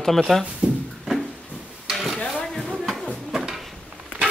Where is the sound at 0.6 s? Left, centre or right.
Right.